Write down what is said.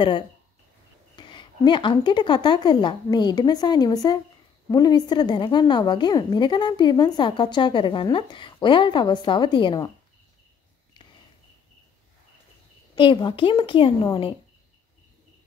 මේ අංකෙට කතා කරලා මේ ඉඩම සහ නිවස මුළු විස්තර දැනගන්නවා වගේම මිල ගණන් පිළිබඳ සාකච්ඡා කරගන්නත් ඔයාලට අවස්ථාව තියෙනවා. ඒ වගේම කියන්න ඕනේ.